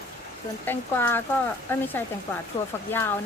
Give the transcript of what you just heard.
ส่วนแตงกวาก็เอ้ยไม่ใช่แตงกวาถั่วฝักยาว